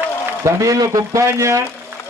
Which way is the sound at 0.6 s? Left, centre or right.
Right.